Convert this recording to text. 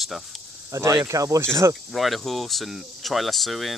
Stuff. A day of cowboy stuff. Ride a horse and try lassoing.